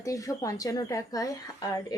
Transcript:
355 টাকায়। আর।